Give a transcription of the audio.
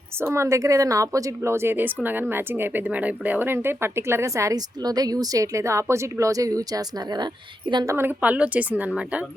So మన దగ్గర ఏదైనా ఆపోజిట్ బ్లౌజ్ ఏది వేసుకున్నా కానీ మ్యాచింగ్ అయిపోయింది మేడం. ఇప్పుడు ఎవరంటే పర్టికులర్గా శారీస్లోదే యూజ్ చేయట్లేదు, ఆపోజిట్ బ్లౌజే యూజ్ చేస్తున్నారు కదా. ఇదంతా మనకి పళ్ళు వచ్చేసింది అనమాట.